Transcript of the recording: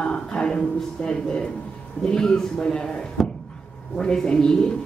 قاله الأستاذ دريس ولا زميلي.